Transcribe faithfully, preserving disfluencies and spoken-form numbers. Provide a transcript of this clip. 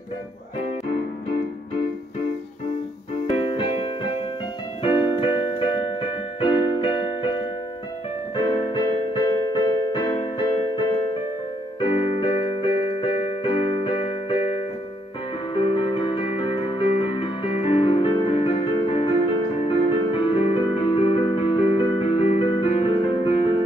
(no speech)